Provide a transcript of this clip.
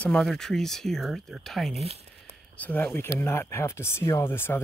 Some other trees here, they're tiny, so that we can not have to see all this other.